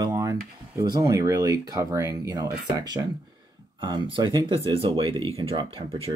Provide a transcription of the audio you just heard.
On, it was only really covering, you know, a section. So I think this is a way that you can drop temperature.